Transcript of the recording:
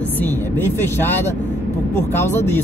Sim, é bem fechada por causa disso.